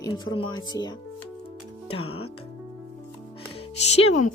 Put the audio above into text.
Інформація. Так. Ще вам.